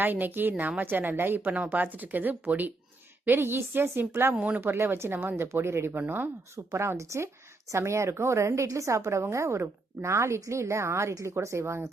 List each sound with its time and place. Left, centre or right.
0.0 s a woman's voice: right
1.5 s speech: right
3.2 s a woman's voice: right
4.4 s speech: right
4.6 s a woman's voice: right
6.7 s a woman's voice: right